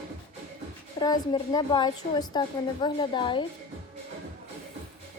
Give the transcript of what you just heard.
Розмір не бачу, ось так вони виглядають.